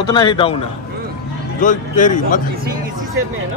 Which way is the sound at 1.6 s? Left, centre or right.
Left.